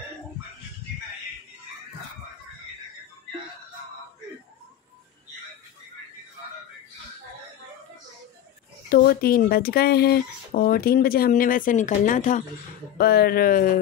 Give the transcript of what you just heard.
तो 3 बज गए हैं और 3 बजे हमने वैसे निकलना था, पर।